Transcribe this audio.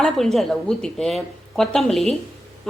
புழிஞ்சு அதில் ஊற்றிட்டு கொத்தமல்லி,